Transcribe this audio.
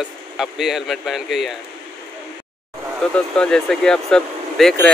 आप भी हेलमेट पहन के ही आए। तो दोस्तों जैसे कि आप सब देख रहे